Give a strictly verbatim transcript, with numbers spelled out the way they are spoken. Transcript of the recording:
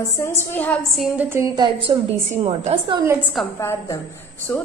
Since we have seen the three types of D C motors, now let's compare them. So